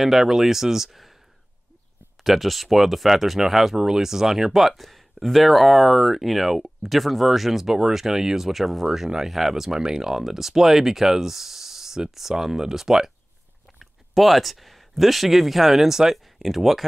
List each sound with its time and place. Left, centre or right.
0.0 s speech: centre
2.2 s speech: centre
13.7 s speech: centre